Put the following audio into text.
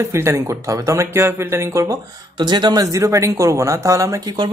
Filtering করতে হবে। তো আমরা কিভাবে ফিল্টারিং করব? তো যেহেতু আমরা জিরো প্যাডিং করব না, তাহলে আমরা কি করব?